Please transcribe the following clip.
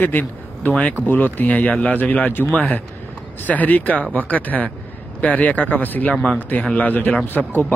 के दिन दुआएं कबूल होती हैं। या अल्लाह अज़्ज़ा जुम्मा है, सहरी का वक्त है, प्यारे आका का वसीला मांगते हैं। अल्लाह अज़्ज़ा हम सबको।